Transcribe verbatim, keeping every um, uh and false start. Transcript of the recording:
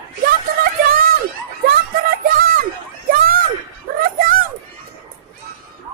Jom terus, Jom. Jom terus, Jom. Jom terus, Jom.